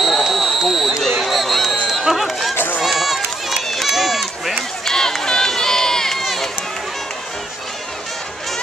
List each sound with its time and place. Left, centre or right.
0.0 s a sound: centre
2.8 s run: centre
4.8 s run: centre